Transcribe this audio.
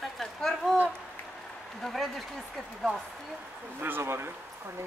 Първо, добре дошли, скъпи гости. Добре заварили. Колеги.